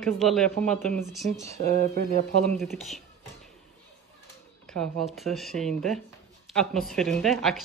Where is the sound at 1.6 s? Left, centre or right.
Right.